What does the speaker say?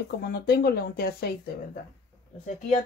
Como no tengo, le unté aceite, ¿verdad? Entonces aquí ya